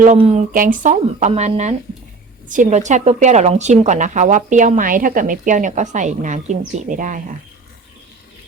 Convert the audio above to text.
ลมแกงส้มประมาณนั้น ชิมรสชาติเปรี้ยวๆเดี๋ยวลองชิมก่อนนะคะ ว่าเปรี้ยวไหมถ้าเกิดไม่เปรี้ยวเนี่ยก็ใส่น้ำกิมจิไปได้ค่ะ